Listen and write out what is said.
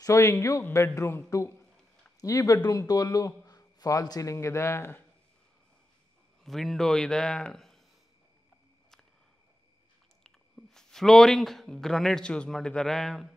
Showing you bedroom 2. ಈ bedroom 2 ಅಲ್ಲೂ fall ceiling ಇದೆ, ವಿಂಡೋ ಇದೆ, flooring granites use ಮಾಡಿದ್ದಾರೆ.